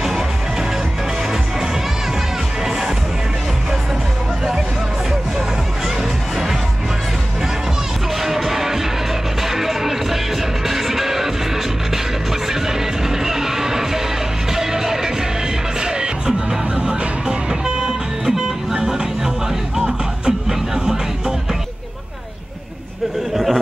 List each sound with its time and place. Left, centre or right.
8.3 s music: centre
13.2 s music: centre
23.3 s chatter: centre